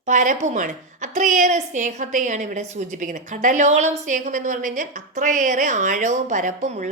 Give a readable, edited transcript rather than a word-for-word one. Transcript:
പരപ്പുമാണ്. അത്രയേറെ സ്നേഹത്തെയാണ് ഇവിടെ സൂചിപ്പിക്കുന്നത്. കടലോളം സ്നേഹം എന്ന് പറഞ്ഞു കഴിഞ്ഞാൽ അത്രയേറെ ആഴവും പരപ്പുമുള്ള.